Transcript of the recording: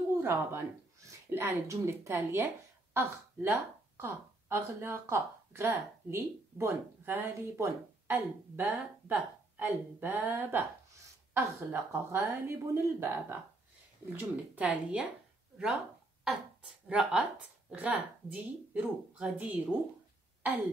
غرابا. الآن الجملة التالية: أغلق، أغلق، غالب، غالب، الباب، الباب، أغلق غالب الباب. الجملة التالية: رأت، رأت، غدير، غدير.